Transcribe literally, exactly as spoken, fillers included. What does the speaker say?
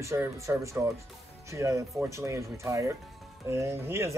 Service dogs. She uh, unfortunately is retired, and he is.